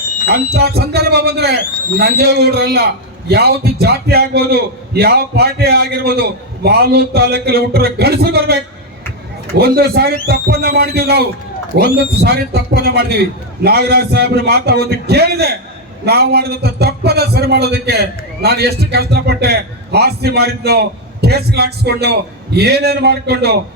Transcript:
ಅಂತ ಸಂದರ್ಭ ಬಂದ್ರೆ ನಂಜೇಗೌಡರಲ್ಲ, ಯಾವ್ದು ಜಾತಿ ಆಗ್ಬೋದು, ಯಾವ ಪಾರ್ಟಿ ಆಗಿರ್ಬೋದು, ಮಾಲೂರು ತಾಲೂಕಲ್ಲಿ ಹುಟ್ಟಿರೋ ಗಂಡಸರು ಬರ್ಬೇಕು. ಒಂದು ಸಾರಿ ತಪ್ಪನ್ನ ಮಾಡಿದೀವಿ ನಾವು, ಒಂದೊಂದು ಸಾರಿ ತಪ್ಪನ್ನ ಮಾಡಿದೀವಿ. ನಾಗರಾಜ್ ಸಾಹೇಬ್ರ ಮಾತಾ ಒಂದು ಕೇಳಿದೆ, ನಾವು ಮಾಡಿದಂತ ತಪ್ಪನ್ನ ಸರಿ ಮಾಡೋದಕ್ಕೆ ನಾನು ಎಷ್ಟು ಕಷ್ಟಪಟ್ಟೆ. ಆಸ್ತಿ ಮಾರಿದ್ನು, ಕೇಸ್ಗಳು ಹಾಕ್ಸ್ಕೊಂಡು, ಏನೇನು ಮಾಡ್ಕೊಂಡು.